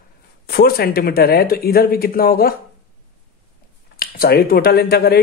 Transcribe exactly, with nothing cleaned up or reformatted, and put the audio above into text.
Four centimetre है तो इधर भी कितना होगा, sorry total length अगर।